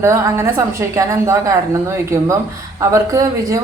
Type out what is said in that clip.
അങ്ങനെ സംശയിക്കാൻ എന്താ കാരണം എന്ന് ചോദിക്കുമ്പം അവർക്ക് വിജയം.